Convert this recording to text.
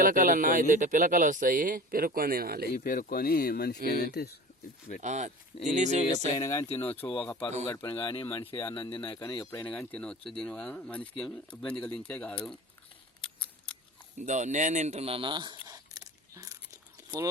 పిలకలన్నా ఇది ఇట్ట పిలకలు వస్తాయి, పెరుక్కొని తినాలి. ఈ పెరుక్కొని మనిషికి ఏంటంటే తిని ఇవి ఎప్పుడైనా కానీ తినవచ్చు. ఒక పరువు గడపని కానీ మనిషి అన్నం తిన్నా కానీ ఎప్పుడైనా కానీ తినవచ్చు. దీనివల్ల మనిషికి ఏమి ఇబ్బంది కలిగించే కాదు. ఇదో నేను తింటున్నానా.